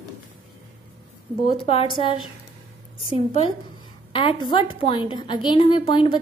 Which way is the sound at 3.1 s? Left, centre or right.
Left.